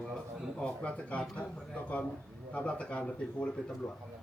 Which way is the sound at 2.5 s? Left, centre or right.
Left.